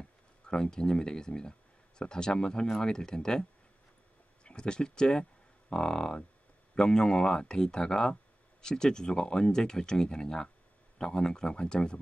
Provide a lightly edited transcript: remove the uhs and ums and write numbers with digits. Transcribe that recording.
그런 개념이 되겠습니다. 그래서 다시 한번 설명하게 될 텐데, 그래서 실제 명령어와 데이터가 실제 주소가 언제 결정이 되느냐 라고 하는 그런 관점에서.